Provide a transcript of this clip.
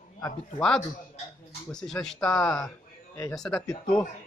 Habituado? Você já se adaptou?